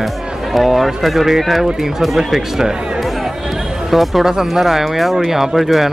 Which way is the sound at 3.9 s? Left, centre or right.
Centre.